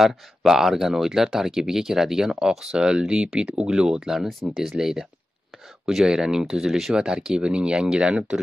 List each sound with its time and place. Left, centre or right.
0.0 s speech: centre; by 8.4 s right